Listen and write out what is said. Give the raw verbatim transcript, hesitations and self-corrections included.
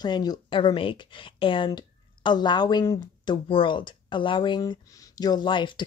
Plan you'll ever make, and allowing the world, allowing your life to